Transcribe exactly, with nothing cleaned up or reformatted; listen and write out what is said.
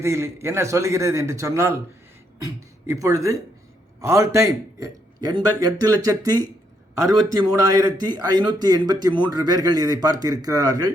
இதில் என்ன சொல்லுகிறது என்று சொன்னால், இப்பொழுது ஆல் டைம் எண்ப எட்டு லட்சத்தி அறுபத்தி மூணாயிரத்தி ஐநூற்றி எண்பத்தி மூன்று பேர்கள் இதை பார்த்திருக்கிறார்கள்.